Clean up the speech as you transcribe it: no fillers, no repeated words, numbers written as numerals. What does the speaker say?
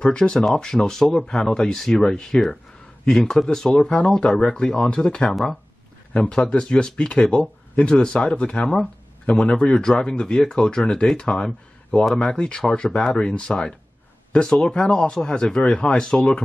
Purchase an optional solar panel that you see right here. You can clip the solar panel directly onto the camera and plug this USB cable into the side of the camera, and whenever you're driving the vehicle during the daytime, it will automatically charge the battery inside. This solar panel also has a very high solar